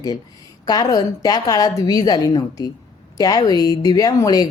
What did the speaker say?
कारण त्या काळात वीज आली नव्हती. त्यावेळी दिव्यामुळे.